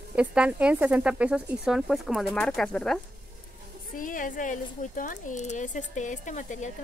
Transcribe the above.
Están en 60 pesos y son pues como de marcas, ¿verdad? Sí, es de Louis Vuitton y es este material que